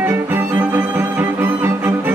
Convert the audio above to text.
(no speech)